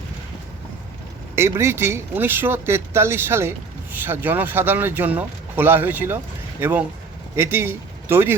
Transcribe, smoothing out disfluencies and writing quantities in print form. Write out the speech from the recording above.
এই ব্রিজটি 1943 সালে জনসাধারণের জন্য খোলা হয়েছিল এবং এটি তৈরি।